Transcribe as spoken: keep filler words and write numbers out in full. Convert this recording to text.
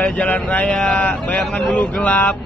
Jalan raya, bayangkan dulu gelap.